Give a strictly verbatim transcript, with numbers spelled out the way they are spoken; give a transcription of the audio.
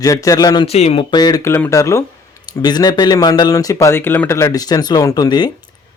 జడ్చర్ల నుంచి ముప్పై ఏడు కిలోమీటర్లు, బిజినేపల్లి మండలం నుంచి పది కిలోమీటర్ల డిస్టెన్స్లో ఉంటుంది.